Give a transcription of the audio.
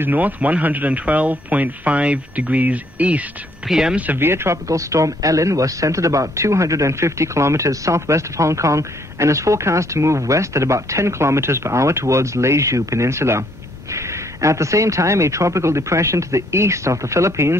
North, 112.5 degrees east. PM, severe tropical storm Ellen was centered about 250 kilometers southwest of Hong Kong and is forecast to move west at about 10 kilometers per hour towards Leizhou Peninsula. At the same time, a tropical depression to the east of the Philippines